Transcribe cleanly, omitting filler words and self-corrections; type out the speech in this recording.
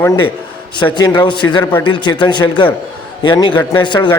गावंडे, सचिन राऊत, श्रीधर पाटील, चेतन शेलकर यांनी घटनास्थळ.